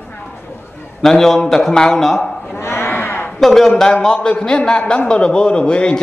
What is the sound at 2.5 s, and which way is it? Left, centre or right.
Speech, left.